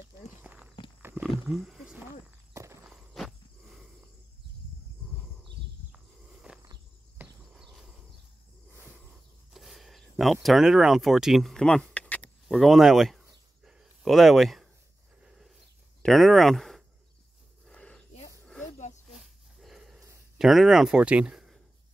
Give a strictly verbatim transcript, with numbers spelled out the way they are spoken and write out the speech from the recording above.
First. Mm-hmm. You're smart. Now turn it around, fourteen. Come on. We're going that way. Go that way. Turn it around. Yep, good, Buster. Turn it around, fourteen.